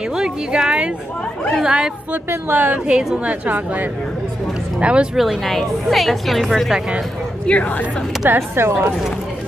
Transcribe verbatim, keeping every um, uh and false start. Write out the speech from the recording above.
Look, you guys, because I flippin' love hazelnut chocolate. That was really nice. That's Thank you. Me for a second. You're awesome. That's so awesome.